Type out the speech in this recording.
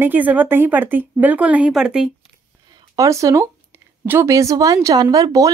की जरूरत नहीं पड़ती, बिल्कुल नहीं पड़ती। और सुनो, जो बेजुबान जानवर बोल